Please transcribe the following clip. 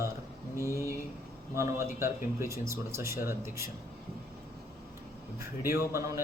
मी मानवाधिकार पिंपरी चिंचवडचा शहर अध्यक्ष. व्हिडिओ बनवण्या.